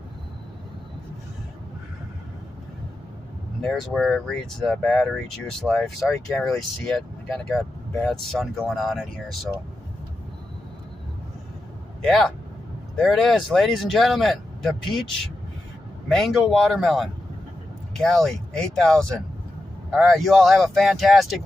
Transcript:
And there's where it reads the battery juice life. Sorry you can't really see it. I kind of got bad sun going on in here, so. Yeah, there it is, ladies and gentlemen. The peach mango watermelon. Cali 8000. All right, you all have a fantastic